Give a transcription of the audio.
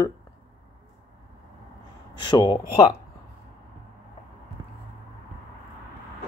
说话。